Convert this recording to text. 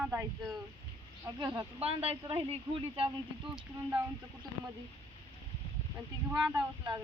बांधायचं घरात बांधायचं राहिली खोलीचं अजून ती तुळशी वृंदावनचं कुठं मध्ये, पण ती बांधावंच लागणार.